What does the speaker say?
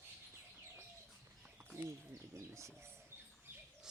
এই যে বেগুন এসে গেছে।